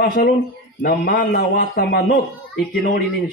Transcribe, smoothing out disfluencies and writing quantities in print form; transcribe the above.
Lun, na mana wata manut i kinauli nin.